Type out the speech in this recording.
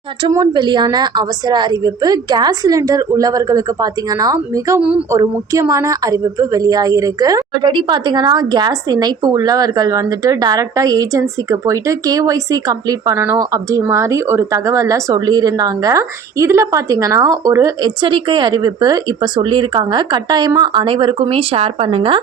சற்று முன் வெளியான அவசர அறிவிப்பு. கேஸ் சிலிண்டர் உள்ளவர்களுக்கு பார்த்தீங்கன்னா மிகவும் ஒரு முக்கியமான அறிவிப்பு வெளியாகிருக்கு. ஆல்ரெடி பார்த்தீங்கன்னா கேஸ் இணைப்பு உள்ளவர்கள் வந்துட்டு டைரெக்டாக ஏஜென்சிக்கு போயிட்டு கேஒய்சி கம்ப்ளீட் பண்ணணும் அப்படி மாதிரி ஒரு தகவலை சொல்லியிருந்தாங்க. இதில் பார்த்தீங்கன்னா ஒரு எச்சரிக்கை அறிவிப்பு இப்போ சொல்லியிருக்காங்க. கட்டாயமாக அனைவருக்குமே ஷேர் பண்ணுங்கள்.